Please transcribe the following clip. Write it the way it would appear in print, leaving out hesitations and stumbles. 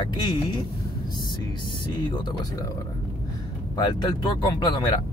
Aquí, si sigo, te voy a decir ahora. Para el tour completo, mira.